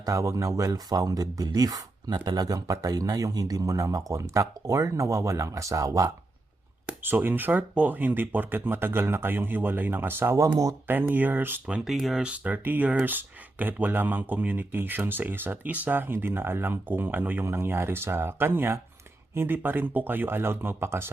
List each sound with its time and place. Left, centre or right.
0.0 s speech: right
6.8 s speech: right
11.9 s speech: centre
12.2 s speech: centre